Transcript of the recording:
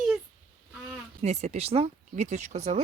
Неся пішла, квіточку залишила.